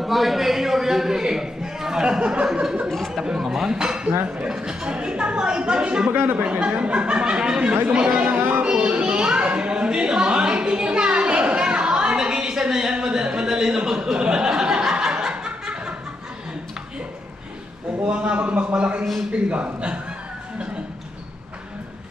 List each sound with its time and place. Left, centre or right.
0.0 s a man's voice: centre; by 8.4 s right
8.4 s music: right
8.6 s a sound: right
18.2 s speech: right